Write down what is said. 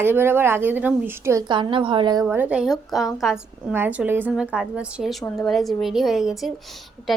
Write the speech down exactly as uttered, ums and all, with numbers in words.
কাজে বেরোবার আগে যদি এরকম বৃষ্টি হয়, কার না ভালো লাগে বলো? যাই হোক, কাজ মানে চলে গেছিলাম, কাজ বাজ সেরে সন্ধ্যাবেলায় যে রেডি হয়ে গেছি। একটা।